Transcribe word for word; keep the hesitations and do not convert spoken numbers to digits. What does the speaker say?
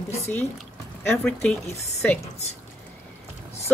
You see, everything is set. So.